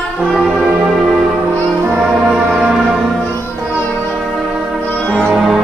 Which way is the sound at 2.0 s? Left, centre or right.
Centre.